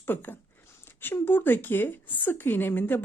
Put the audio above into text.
Bakın. Şimdi buradaki sık iğnemin de